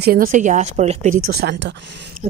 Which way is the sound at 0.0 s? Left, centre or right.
Right.